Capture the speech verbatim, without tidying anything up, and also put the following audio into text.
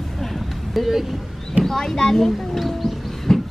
Bye, dali.